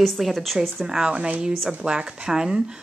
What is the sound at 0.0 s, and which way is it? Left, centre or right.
Speech, centre.